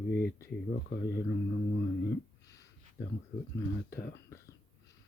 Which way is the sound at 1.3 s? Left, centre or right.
Left.